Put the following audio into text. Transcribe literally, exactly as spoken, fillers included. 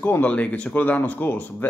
Secondo Allegri, cioè quello dell'anno scorso.